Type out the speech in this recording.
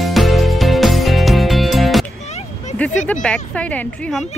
This is the back side entry. हम